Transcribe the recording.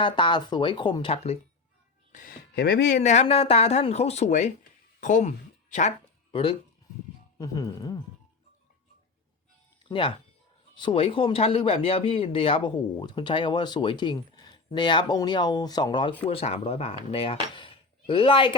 าตาสวยคมชัดลึก เห็นไหมพี่นะครับ หน้าตาท่านเขาสวยคมชัดลึก เนี่ย สวยคมชัดลึกแบบเนี้ยพี่เดี๋ยวโอ้โหคนใช้คำว่าสวยจริงนะครับองค์นี้เอา200คู่300 บาทนะครับ ไล่